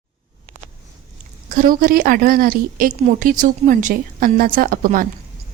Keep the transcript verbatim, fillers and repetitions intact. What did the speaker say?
घरोघरी आढळणारी एक मोठी चूक म्हणजे अन्नाचा अपमान.